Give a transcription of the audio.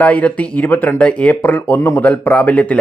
2022 April 1 മുതൽ പ്രാബല്യത്തിലായി.